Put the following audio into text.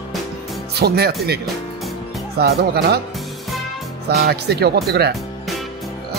そんなやってねえけど。さあ、どうかな。さあ、奇跡起こってくれ。